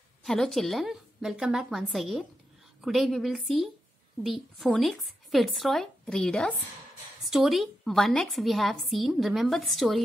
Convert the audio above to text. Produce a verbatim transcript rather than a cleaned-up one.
Hello children, welcome back once again. Today we will see the Phonics Fitzroy Readers. Story one X we have seen. Remember the story.